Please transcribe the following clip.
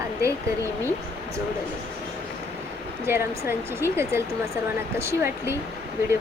खांदेकरी मी जोडले. जयराम सरांची ही गझल तुम्हा सर्वांना कशी वाटली? व्हिडिओ.